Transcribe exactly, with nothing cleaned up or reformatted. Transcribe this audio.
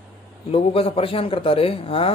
लोगों को ऐसा परेशान करता रे। हाँ।